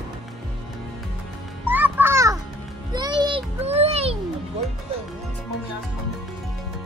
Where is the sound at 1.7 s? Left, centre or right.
Centre.